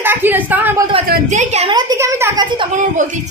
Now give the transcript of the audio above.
তাকিয়ে রয়েছে, তখন আর বলতে পারছে না। যেই ক্যামেরার দিকে আমি তাকাচ্ছি তখন ওর বলতে ইচ্ছে।